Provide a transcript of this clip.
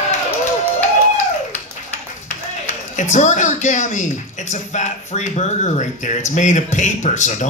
It's Burgergami. It's a fat-free burger right there. It's made of paper, so don't.